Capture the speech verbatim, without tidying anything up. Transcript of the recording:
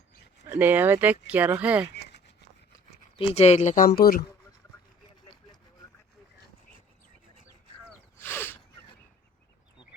અને હવે તો એક ક્યારો હે, પી જાય એટલે કામ પૂરું.